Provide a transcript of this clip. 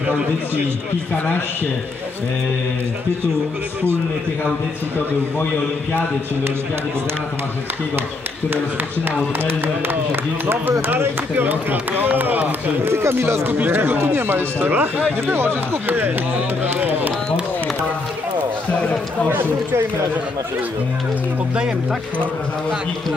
Audycji kilkanaście. Tytuł wspólny tych audycji to był Moje Olimpiady, czyli Olimpiady Bogdana Tomaszewskiego, które rozpoczynał od Melbourne w 1996 roku. Ty Kamila zgubiliście go tu nie ma jeszcze. Nie było, że zgubił. Czterech osób. Oddajemy, tak? Zawodników.